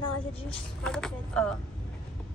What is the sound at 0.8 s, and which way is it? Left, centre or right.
Speech, centre.